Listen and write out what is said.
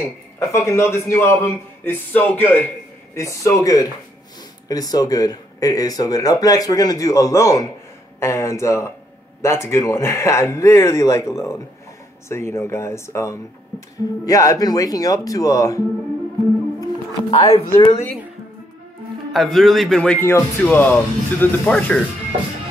I fucking love this new album. It's so good. It's so good. It is so good. It is so good. And up next, we're gonna do Alone, and that's a good one. I literally like Alone. So, you know, guys. Yeah, I've been waking up to I've literally been waking up to The Departure.